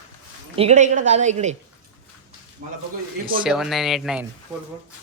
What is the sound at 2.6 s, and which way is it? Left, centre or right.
Speech, right.